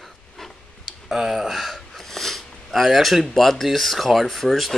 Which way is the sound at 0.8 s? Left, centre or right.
Centre.